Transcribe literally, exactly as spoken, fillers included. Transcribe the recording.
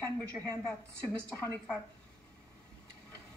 Ken, would you hand that to Mister Honeycutt?